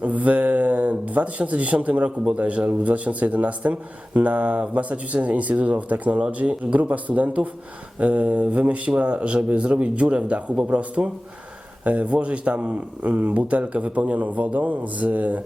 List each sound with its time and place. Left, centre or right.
0.0 s a man's voice: right
2.0 s speech: right
2.4 s a man's voice: right